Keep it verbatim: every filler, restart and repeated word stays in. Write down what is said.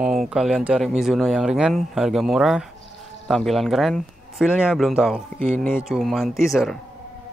Mau kalian cari Mizuno yang ringan, harga murah, tampilan keren, feel-nya belum tahu. Ini cuman teaser.